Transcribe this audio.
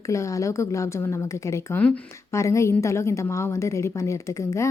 Kilo அளவுக்கு குலாப் ஜாமுன் நமக்கு கிடைக்கும். பாருங்கள், இந்த அளவுக்கு இந்த மாவை வந்து ரெடி பண்ணி எடுத்துக்கோங்க.